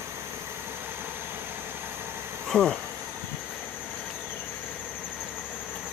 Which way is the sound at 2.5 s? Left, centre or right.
Centre.